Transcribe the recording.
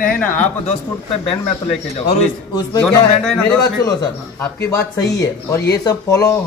है ना, आप 10 फुट पे बैंड में तो लेके जाओ। और उसमें क्या है, मेरी बात सुनो सर, आपकी बात सही है और ये सब फॉलो।